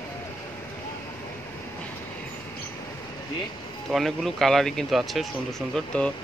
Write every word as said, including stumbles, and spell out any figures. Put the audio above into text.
তো অনেকগুলো কালারই কিন্তু আছে সুন্দর সুন্দর। তো।